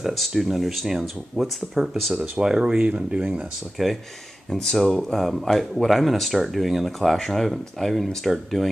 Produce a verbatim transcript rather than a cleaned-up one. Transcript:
That student understands what's the purpose of this? Why are we even doing this? Okay. And so um, I, what I'm gonna start doing in the classroom, I haven't, I haven't even started doing